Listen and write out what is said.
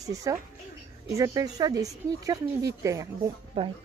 C'est ça? Ils appellent ça des sneakers militaires. Bon, bah.